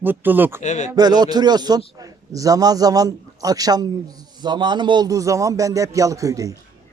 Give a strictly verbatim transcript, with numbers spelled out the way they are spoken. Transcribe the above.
Mutluluk. Böyle Evet, beraber oturuyorsun. Zaman zaman akşam zamanım olduğu zaman ben de hep Yalıköy'deyim.